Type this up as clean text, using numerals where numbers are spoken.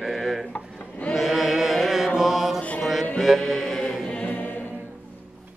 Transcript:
Ne vostre pene.